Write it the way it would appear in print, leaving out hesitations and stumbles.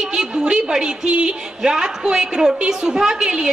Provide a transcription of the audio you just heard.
की दूरी बड़ी थी। रात को एक रोटी सुबह के लिए।